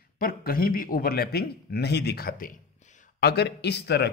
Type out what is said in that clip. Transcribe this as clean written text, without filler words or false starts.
पर कहीं भी ओवरलैपिंग नहीं दिखाते। अगर इस तरह।